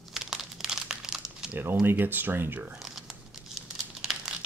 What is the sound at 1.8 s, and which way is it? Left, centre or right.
Speech, right.